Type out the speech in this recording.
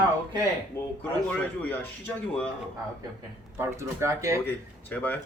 아, 오케이. 뭐 그런 걸 해줘. 야, 시작이 뭐야? 아, 오케이, 오케이. 바로 들어갈게. 오케이, 제발.